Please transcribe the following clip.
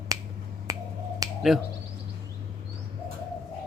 เร็ว